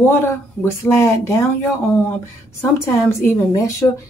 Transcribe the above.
Water will slide down your arm, sometimes even mess your